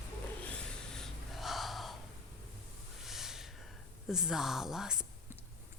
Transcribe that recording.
Зала.